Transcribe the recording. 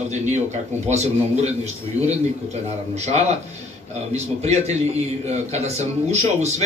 Ovde ni o kakvom posebnom uredništvu i uredniku, to je naravno šala. Mi smo prijatelji i kada sam ušao u svet